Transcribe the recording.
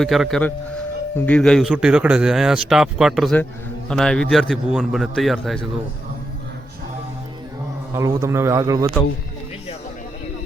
ક્યારેક ક્યારેક ગીર ગાયું છૂટી રખડે છે. અહીંયા સ્ટાફ ક્વાર્ટર છે અને આ વિદ્યાર્થી ભુવન બને તૈયાર થાય છે. તો હાલો, હું તમને હવે આગળ બતાવું.